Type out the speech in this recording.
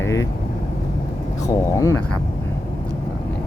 ของนะครับ